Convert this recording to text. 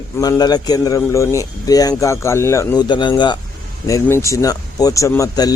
మండల కేంద్రంలోని ప్రియాంక కాలనీలో నూతనంగా నిర్మించిన పోచమ్మ తల్లి.